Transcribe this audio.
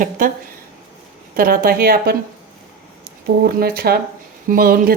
शकता. तर आता हे आपण पूर्ण छान मळून घेत.